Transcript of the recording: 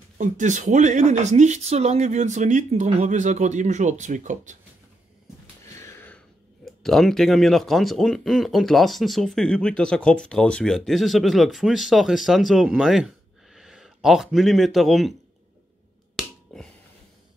Und das Hohle innen ist nicht so lange wie unsere Nieten, darum habe ich es auch gerade eben schon abzwickt gehabt. Dann gehen wir nach ganz unten und lassen so viel übrig, dass ein Kopf draus wird. Das ist ein bisschen eine Gefühlssache, es sind so mei 8 Millimeter rum.